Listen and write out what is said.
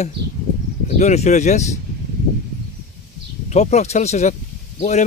Dönüştüreceğiz. Toprak çalışacak. Bu